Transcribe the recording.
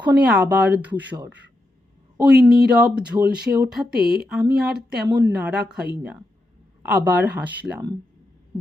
ক্ষণে আবার ধূসর। ওই নীরব ঝলসে ওঠাতে আমি আর তেমন নাড়া খাই না। আবার হাসলাম।